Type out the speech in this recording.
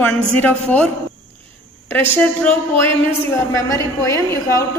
104. Treasure Trove poem is your memory poem. You have to